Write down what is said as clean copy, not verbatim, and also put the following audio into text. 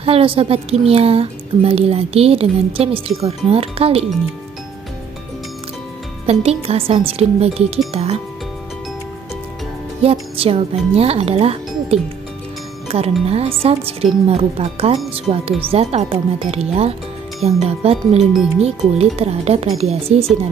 Halo Sobat Kimia, kembali lagi dengan Chemistry Corner kali ini. Pentingkah sunscreen bagi kita? Yap, jawabannya adalah penting. Karena sunscreen merupakan suatu zat atau material yang dapat melindungi kulit terhadap radiasi sinar.